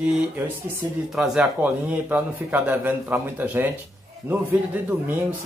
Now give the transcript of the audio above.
E eu esqueci de trazer a colinha e para não ficar devendo para muita gente, no vídeo de domingo, se